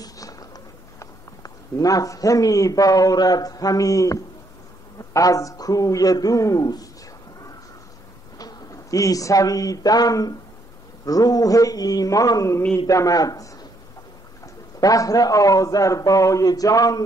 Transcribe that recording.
نفحه می‌بارد همی از کوی دوست. عیسوی دم روح ایمان می‌دمد، بهر آذربایجان.